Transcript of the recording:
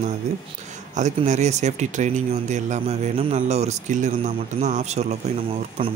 அது. அதுக்கு நிறைய சேஃப்டி ட்ரைனிங் வந்து எல்லாமே வேணும். நல்ல ஒரு ஸ்கில் இருந்தால் மட்டும்தான் ஆஃப் ஷோரில் போய் நம்ம ஒர்க் பண்ண.